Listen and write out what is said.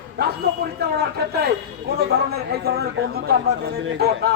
রাষ্ট্র পরিচালনার ক্ষেত্রে কোন ধরনের এই ধরনের বন্ধুত্ব আমরা মেনে নিব না।